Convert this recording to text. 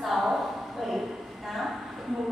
6, 7, 8. 1.